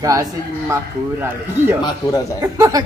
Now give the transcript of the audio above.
Gak sih Magura. Iya. Magura saya.